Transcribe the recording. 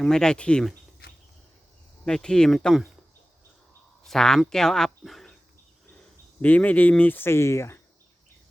ยังไม่ได้ที่มัน ได้ที่มันต้อง สามแก้วอัพ ดีไม่ดีมีสี่อะ